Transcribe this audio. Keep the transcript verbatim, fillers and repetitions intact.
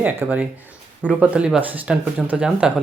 একেবারে Rupatali bus stand পর্যন্ত যান, তাহলে।